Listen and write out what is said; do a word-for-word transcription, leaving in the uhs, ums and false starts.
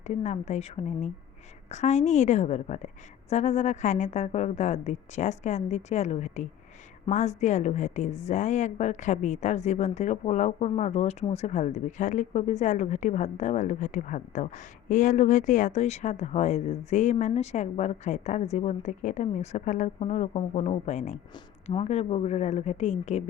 নাম তাই শোনেনি, খায়নি, এটা হবে পারে। যারা যারা খায়নি তার করে দাওয়াত দিচ্ছি। আজকে আন দিচ্ছি আলু ঘাটি, মাছ দিয়ে আলু ঘাটি। যাই একবার খাবি তার জীবন থেকে পোলাও কোরমা রোস্ট মুছে ফেল দিবি। খালি কবি যে আলু ঘাটি ভাত দাও, আলু ঘাটি ভাত দাও। এই আলু ঘাটি এতই স্বাদ হয় যে যেই মানুষ একবার খায় তার জীবন থেকে এটা মুছে ফেলার কোনো রকম কোনো উপায় নাই। আমাদের বগুড়ার আলু ঘাটি ইনকে।